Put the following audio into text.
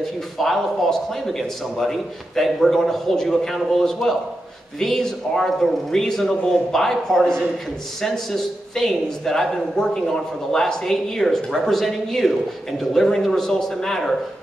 If you file a false claim against somebody, that we're going to hold you accountable as well. These are the reasonable bipartisan consensus things that I've been working on for the last 8 years, representing you and delivering the results that matter.